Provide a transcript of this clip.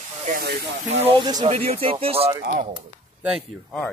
Can you hold this and videotape this? I'll hold it. Thank you. All right.